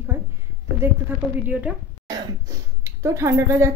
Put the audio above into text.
হয়। তো দেখতে থাকো ভিডিওটা। তো ঠান্ডাটা যাচ্ছে।